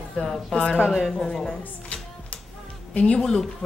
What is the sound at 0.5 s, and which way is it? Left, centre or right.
Speech, centre.